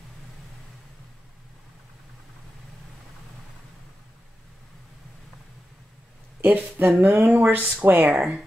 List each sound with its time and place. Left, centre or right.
6.4 s speech: right
7.3 s speech: right
8.1 s speech: centre